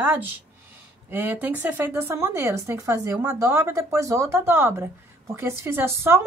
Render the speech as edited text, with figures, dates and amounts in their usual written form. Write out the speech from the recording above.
Tem que ser feito dessa maneira. Você tem que fazer uma dobra, depois outra dobra. Porque se fizer só